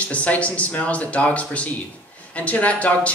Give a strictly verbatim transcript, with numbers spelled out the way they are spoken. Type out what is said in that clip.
The sights and smells that dogs perceive. And to that dog